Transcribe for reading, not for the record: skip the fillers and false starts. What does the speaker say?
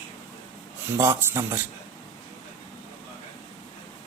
Box number.